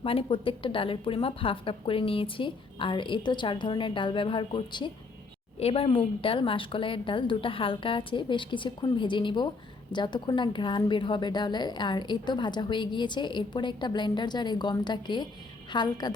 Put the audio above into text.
মানে প্রত্যেকটা ডালের পরিমাপ হাফ কাপ করে নিয়েছি। আর এই তো 4 ধরনের ডাল ব্যবহার করছি। এবার মুগ ডাল, মাসকলাইয়ের ডাল দুটো হালকা আছে, বেশ কিছুক্ষণ ভেজে নিব যতক্ষণ না ঘ্রাণ বের হবে ডালের। আর এই তো ভাজা হয়ে গিয়েছে। এরপরে একটা ব্লেন্ডার জারে গমটাকে হালকা